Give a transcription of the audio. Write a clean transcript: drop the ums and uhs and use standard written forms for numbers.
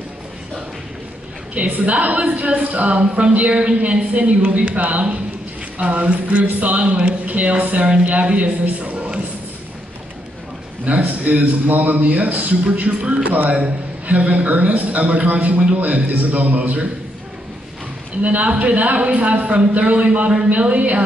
Okay, so that was just from Dear Evan Hansen, You Will Be Found. It was a group song with Kale, Sarah, and Gabby as their soloists. Next is Mamma Mia, Super Trooper by Heaven Ernest, Emma Conti-Windle, and Isabel Moser. And then after that, we have from Thoroughly Modern Millie,